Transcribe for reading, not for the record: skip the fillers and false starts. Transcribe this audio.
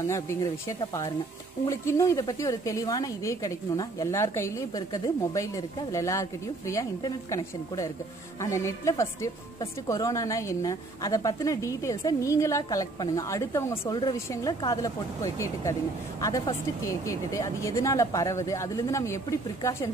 அப்படிங்கிற விஷயத்த பாருங்க. உங்களுக்கு இன்னும் இதை பத்தி ஒரு தெளிவான இதே கிடைக்கணும்னா எல்லார் கையிலயும் இப்ப இருக்கிறது மொபைல் இருக்கு, அதுல எல்லார்கிட்டயும் ஃப்ரீயா இன்டர்நெட் கனெக்ஷன் கூட இருக்கு. அந்த நெட்ல ஃபர்ஸ்ட் கொரோனானா என்ன, அதை பத்தின டீடைல்ஸை நீங்களா கலெக்ட் பண்ணுங்க. அடுத்தவங்க சொல்ற விஷயங்களை காதுல போட்டு போய் கேட்டுக்காதீங்க. அதை ஃபர்ஸ்ட் கேட்டுட்டு அது எதனால பரவுது, அதுல இருந்து நம்ம எப்படி ப்ரிகாஷன்